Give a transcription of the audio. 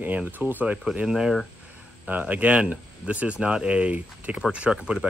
And the tools that I put in there, again, this is not a take apart your truck and put it back.